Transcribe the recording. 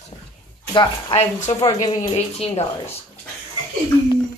I'm so far giving you $18.